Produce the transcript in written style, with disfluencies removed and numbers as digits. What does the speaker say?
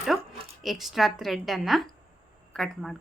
Extra ಥ್ರೆಡ್ಡನ್ನು cut.